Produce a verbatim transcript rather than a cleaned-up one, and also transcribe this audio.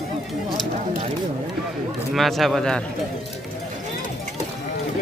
माछा बजार।